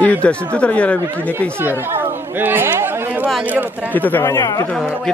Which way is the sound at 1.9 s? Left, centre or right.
Right.